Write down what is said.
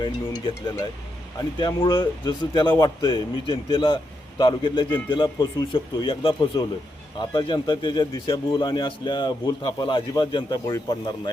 मिळून घेतलेला आहे आणि त्यामुळं जसं त्याला वाटतंय मी जनतेला, तालुक्यातल्या जनतेला फसवू शकतो, एकदा फसवलं, आता जनता त्याच्या दिशाभूल आणि असल्या भूल थापाला अजिबात जनता बळी पडणार नाही.